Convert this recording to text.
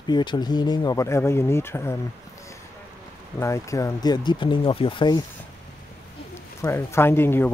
Spiritual healing or whatever you need, like the deepening of your faith, finding your